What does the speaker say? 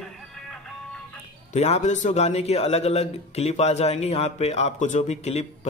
तो यहाँ पे दोस्तों गाने के अलग अलग क्लिप आ जाएंगे। यहाँ पे आपको जो भी क्लिप